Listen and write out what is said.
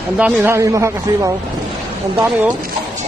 Ang dami-dami mga kasimaw. Ang dami oh.